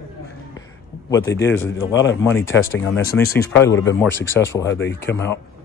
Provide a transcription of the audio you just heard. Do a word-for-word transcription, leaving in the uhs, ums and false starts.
What they did is they did a lot of money testing on this, and these things probably would have been more successful had they come out.